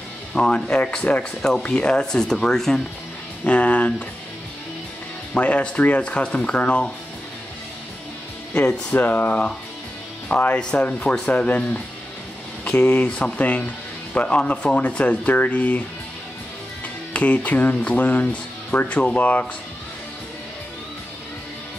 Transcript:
On XXLPS is the version, and my S3 has custom kernel. It's i747K something, but on the phone it says dirty, K-Tunes, Loons, VirtualBox.